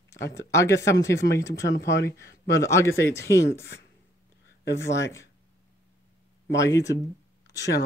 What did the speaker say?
August 17th is my YouTube channel party, but August 18th is like my YouTube channel.